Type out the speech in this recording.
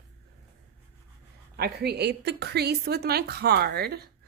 I create the crease with my card.